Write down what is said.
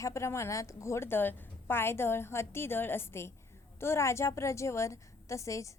प्रमाणात घोडदळ, पायदळ, हत्तीदळ असते. तो राजा प्रजेवर तसेच.